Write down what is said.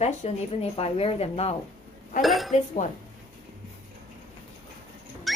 Fashion even if I wear them now. I like this one.